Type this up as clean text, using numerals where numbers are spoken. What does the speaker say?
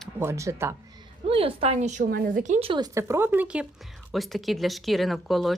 Отже, так. Ну і останнє, що у мене закінчилось, це пробники. Ось такі для шкіри навколо.